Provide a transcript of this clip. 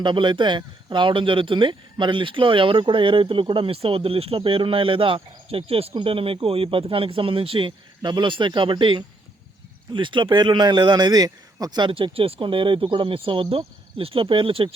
డబ్బులు అయితే రావడం జరుగుతుంది. మరి లిస్టులో ఎవరు కూడా ఏ రైతులు కూడా మిస్ అవ్వద్దు. లిస్టులో పేరున్నాయా లేదా చెక్ చేసుకుంటేనే మీకు ఈ పథకానికి సంబంధించి డబ్బులు వస్తాయి. కాబట్టి లిస్టులో పేర్లు ఉన్నాయా లేదా అనేది ఒకసారి చెక్ చేసుకోండి. ఏ రైతు కూడా మిస్ అవ్వద్దు. లిస్టులో పేర్లు చెక్.